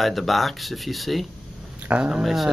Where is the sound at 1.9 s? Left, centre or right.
Right.